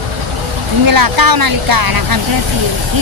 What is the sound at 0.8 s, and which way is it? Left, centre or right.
Speech, right.